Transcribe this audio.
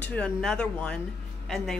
To another one, and they